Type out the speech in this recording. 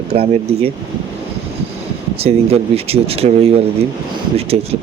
গ্রামের দিকে। সেদিনকার বৃষ্টি হচ্ছিলো, রবিবারের দিন বৃষ্টি হচ্ছিলো।